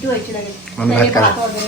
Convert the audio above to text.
धुवायची लगेच. मम्मी भात काढा. भात वगैरे.